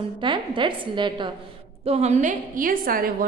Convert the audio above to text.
Sometime that's later. तो हमने ये सारे।